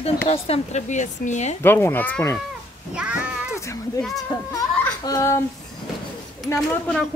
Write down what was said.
Dintre astea îmi trebuie mie. Doar una, îți spun eu. Du-te, mă, de aici. Mi-am luat până acum.